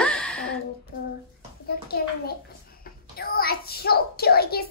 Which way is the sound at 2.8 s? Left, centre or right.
Left.